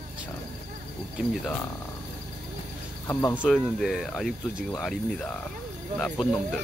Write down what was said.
참 웃깁니다. 한 방 쏘였는데 아직도 지금 알입니다. 나쁜 놈들.